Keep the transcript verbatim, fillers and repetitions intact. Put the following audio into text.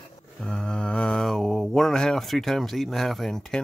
Uh, one and a half, three times, eight and a half, and ten.